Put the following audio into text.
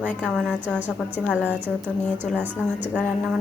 সবাই কেমন আছো? আশা করছি ভালো আছো। তো নিয়ে চলে আসলাম আজকে রান্না।